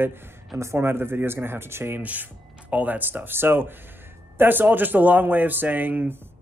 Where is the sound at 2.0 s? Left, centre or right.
Right.